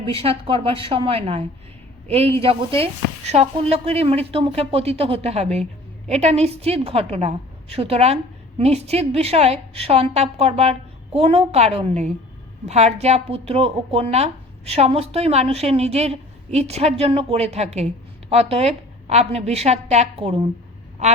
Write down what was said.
বিষাদ করবার সময় নয়। এই জগতে সকল লোকেরই মৃত্যুমুখে পতিত হতে হবে, এটা নিশ্চিত ঘটনা। সুতরাং নিশ্চিত বিষয় সন্তাপ করবার কোনো কারণ নেই। ভার্যা, পুত্র ও কন্যা সমস্তই মানুষের নিজের ইচ্ছার জন্য করে থাকে। অতএব আপনি বিষাদ ত্যাগ করুন।